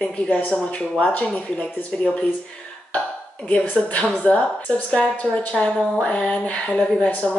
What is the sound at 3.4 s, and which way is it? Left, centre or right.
Speech, left.